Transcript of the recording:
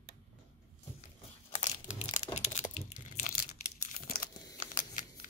(no speech)